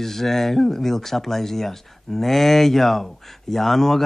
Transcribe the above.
Vilks aplaizījās. Nē jau, jānogaida.